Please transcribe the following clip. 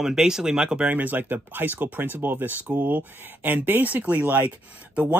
And basically, Michael Berryman is like the high school principal of this school. And basically, like, the one